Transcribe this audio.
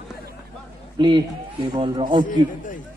Play बल र out kick.